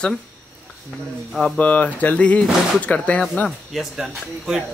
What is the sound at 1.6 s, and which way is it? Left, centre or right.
Speech, left.